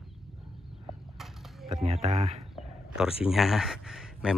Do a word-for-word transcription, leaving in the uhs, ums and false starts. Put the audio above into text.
Ternyata torsinya memang.